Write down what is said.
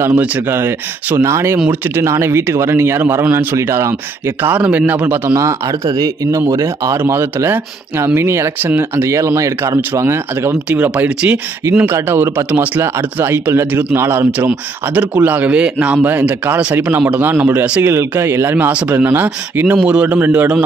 அனுமதிச்சிருக்காரு. So நானே முடிச்சுட்டு நானே வீட்டுக்கு வரேன், நீங்கள் யாரும் வர வேணாம்னு சொல்லிட்டாராம். காரணம் என்ன அப்படின்னு பார்த்தோம்னா, அடுத்தது இன்னும் ஒரு 6 மாதத்தில் மினி எலெக்ஷன் அந்த ஏலம்லாம் எடுக்க ஆரம்பிச்சிருவாங்க. அதுக்கப்புறம் தீவிர பயிற்சி, இன்னும் கரெக்டாக ஒரு 10 மாதத்தில் அடுத்தது IPL 2024 ஆரம்பிச்சிடும். அதற்குள்ளாகவே நாம் இந்த காலை சரி பண்ணால் மட்டும்தான் நம்மளுடைய ரசிகர்களுக்கு எல்லாருமே ஆசைப்படுறது என்னன்னா, இன்னும் ஒரு வருடம் 2 வருடம்.